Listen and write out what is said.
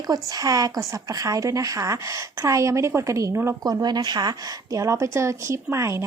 กดแชร์ กด subscribe ด้วยนะคะ ใครยังไม่ได้กดกระดิ่งนุ่นรบกวนด้วยนะคะ เดี๋ยวเราไปเจอคลิปใหม่